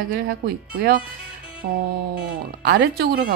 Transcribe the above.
하고 있고요. 아래쪽으로.